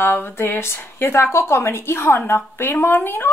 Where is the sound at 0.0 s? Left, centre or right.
Left.